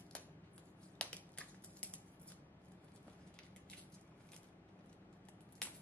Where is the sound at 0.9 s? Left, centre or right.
Centre.